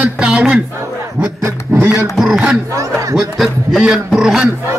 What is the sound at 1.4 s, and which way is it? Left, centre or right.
Speech, right.